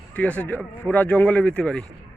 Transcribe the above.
ঠিক আছে, পুরা জঙ্গলের ভিতরে বাড়ি।